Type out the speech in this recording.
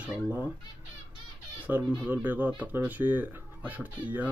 شاء الله. صار لهم هذول البيضات تقريبا شيء 10 أيام.